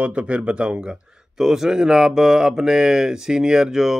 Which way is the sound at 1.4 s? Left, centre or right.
Centre.